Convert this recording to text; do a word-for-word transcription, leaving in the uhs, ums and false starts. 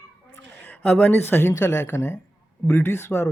అవన్నీ సహించలేకనే బ్రిటిష్ వారు.